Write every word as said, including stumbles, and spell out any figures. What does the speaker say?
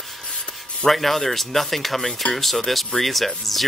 Right now there's nothing coming through, so this breathes at zero.